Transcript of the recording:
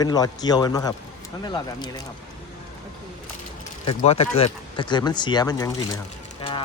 เป็นหลอดเกลียวแม่นบ่ครับ มันเป็นหลอดแบบนี้เลยครับ โอเค แต่บ่ถ้าเกิดมันเสียมันหยังสิไหมครับ ก็